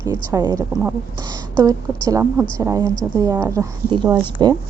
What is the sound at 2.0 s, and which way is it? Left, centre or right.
A woman's voice, centre.